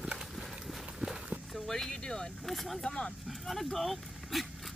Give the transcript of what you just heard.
So what are you doing? This one's Come on. Gonna go.